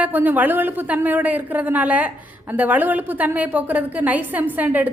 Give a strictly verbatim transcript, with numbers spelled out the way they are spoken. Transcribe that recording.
கொஞ்சம் வழுவழுப்பு தன்மையோடு இருக்கிறதுனால அந்த வழுவழுப்பு தன்மையை போக்குறதுக்கு nice M sand எடுத்து.